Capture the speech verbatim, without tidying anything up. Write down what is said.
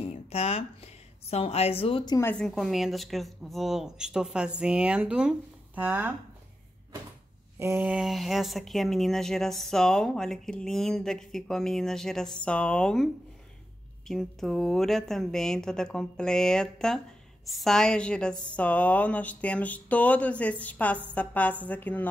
Tá? São as últimas encomendas que eu vou, estou fazendo, tá? É, essa aqui é a menina Girassol, olha que linda que ficou a menina Girassol. Pintura também toda completa. Saia Girassol, nós temos todos esses passos a passos aqui no